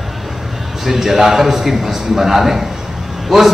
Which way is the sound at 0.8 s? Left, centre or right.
Centre.